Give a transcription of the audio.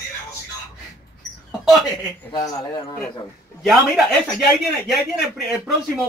Oye. Esa es la letra nada. Ya mira, esa, ya ahí tiene el próximo.